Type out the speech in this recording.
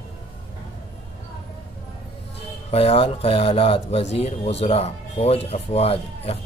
ख़याल ख़यालात, वज़ीर वुज़रा, फ़ौज अफ़वाज।